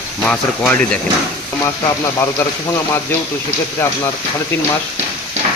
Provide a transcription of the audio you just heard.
মাছের কোয়ালিটি দেখেন। মাছটা আপনার 12-1300 ভাঙা মাছ যেহেতু, সেক্ষেত্রে আপনার 3.5 মাস।